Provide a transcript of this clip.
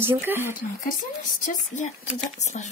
Корзинка. Вот моя корзина. Сейчас я туда сложу.